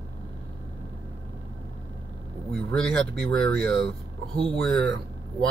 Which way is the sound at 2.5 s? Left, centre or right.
Centre.